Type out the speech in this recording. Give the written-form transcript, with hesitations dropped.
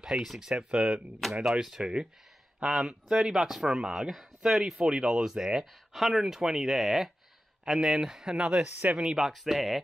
Piece except for, you know, those two. 30 bucks for a mug, $30, $40 there, 120 there, and then another 70 bucks there.